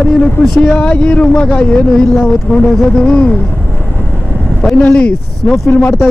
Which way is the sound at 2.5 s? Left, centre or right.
Left.